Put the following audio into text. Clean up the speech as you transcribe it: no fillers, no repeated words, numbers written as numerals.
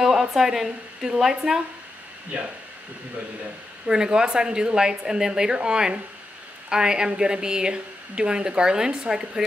Go outside and do the lights now? Yeah, we can go do that. We're going to go outside and do the lights, and then later on, I am going to be doing the garland so I could put it.